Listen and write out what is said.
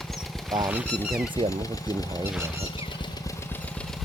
ปลามันกินแคลเซียมมันก็กินหอยนี่แหละครับ